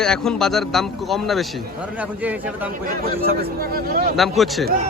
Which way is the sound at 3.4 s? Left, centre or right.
Right.